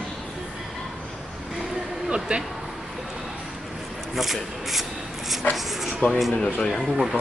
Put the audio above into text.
어때? Not bad. 주방에 있는 여자의 한국어도.